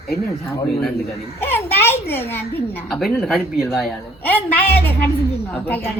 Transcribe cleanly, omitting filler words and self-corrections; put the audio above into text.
என்ன சாப்பிடுங்க நண்டு கறி? ஏன் வயிறு நான் தின்னா. அப்ப என்ன கடுப்பியல் வாயால? ஏன் வயிறு கடிச்சு தின்னோம். கையால.